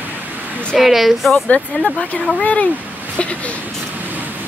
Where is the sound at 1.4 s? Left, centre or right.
Left.